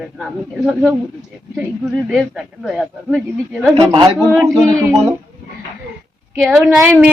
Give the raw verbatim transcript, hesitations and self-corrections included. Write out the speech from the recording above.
নামকে সব গুরুদেব, সেই গুরুদেব তাকে দয়া করবে যদি তার ভাই বোন কজন একটু বলো। কেউ নাই।